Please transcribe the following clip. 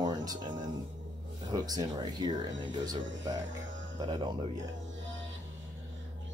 Horns and then hooks in right here and then goes over the back, but I don't know yet.